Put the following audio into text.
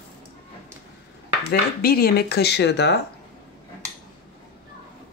Ve bir yemek kaşığı da